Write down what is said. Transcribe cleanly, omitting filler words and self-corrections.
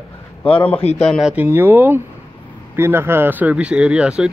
Para makita natin yung pinaka service area. So